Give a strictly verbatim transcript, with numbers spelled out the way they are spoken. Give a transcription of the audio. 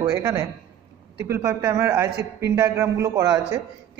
এখানে triple five timer আইসির pin ডায়াগ্রামগুলো করা আছে।